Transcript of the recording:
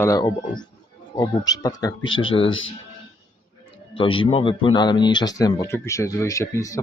Ale w obu przypadkach pisze, że jest to zimowy płyn, ale mniejsza z tym, bo tu pisze 25 stopni.